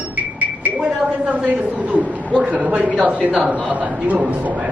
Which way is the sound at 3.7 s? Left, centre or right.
Right.